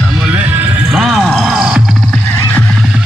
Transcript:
বলবে।